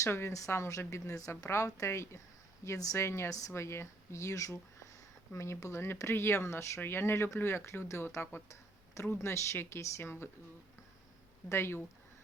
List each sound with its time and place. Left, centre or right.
0.0 s a woman's voice: left
11.4 s speech: left